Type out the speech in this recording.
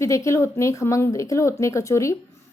देखील होत नाही, खमंग देखील होत नाही कचोरी.